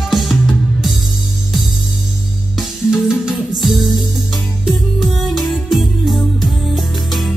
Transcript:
Mưa nhẹ rơi, tiếng mưa như tiếng lòng em.